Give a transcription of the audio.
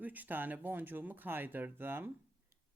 3 tane boncuğumu kaydırdım.